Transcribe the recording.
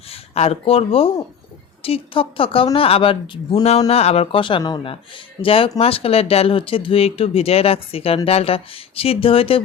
আর করব ঠিক থকথকাও না, আবার ভুনাও না, আবার কষানোও না। যাই হোক, মাসকালের ডাল হচ্ছে ধুয়ে একটু ভিজায় রাখছি, কারণ ডালটা সিদ্ধ হইতে।